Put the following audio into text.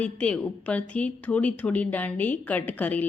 રીતે ઉપરથી થોડી થોડી દાંડી કટ કરી.